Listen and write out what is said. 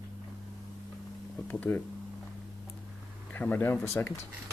I'll put the camera down for a second.